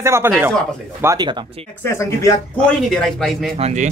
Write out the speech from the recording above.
पैसे वापस ले जाओ, वापस ले जाओ, बात ही खत्म। एक्सेस संगीत भैया कोई नहीं दे रहा इस प्राइस में। हाँ जी।